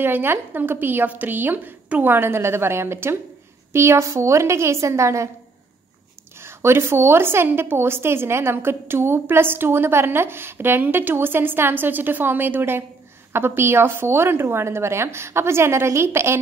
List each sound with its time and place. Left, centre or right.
0.0 s a woman's voice: right
6.4 s a woman's voice: right